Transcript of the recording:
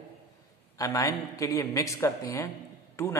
Amine के लिए mix करते हैं।